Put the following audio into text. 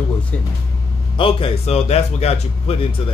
Work Fitness. Okay, so that's what got you put into the